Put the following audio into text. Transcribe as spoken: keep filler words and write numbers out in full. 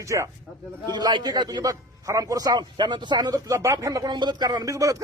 तुझी लायकी काय तुझी बघ. हरामखोर सावंत. त्यानंतर सहा नंतर तुझा बाप ह्यांना कोणाला मदत करणार? मीच मदत.